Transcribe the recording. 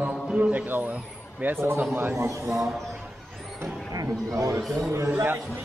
Der Graue. Wer ist das nochmal? Ja.